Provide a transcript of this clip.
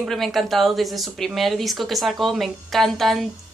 Siempre me ha encantado desde su primer disco que sacó, me encantan.